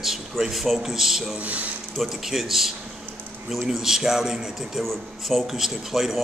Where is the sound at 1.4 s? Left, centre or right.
Right.